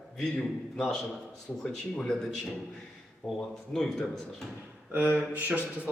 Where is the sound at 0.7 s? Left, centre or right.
Centre.